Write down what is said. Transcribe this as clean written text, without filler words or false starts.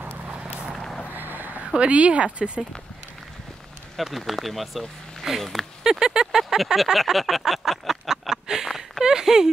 What do you have to say? Happy birthday, myself. I love you.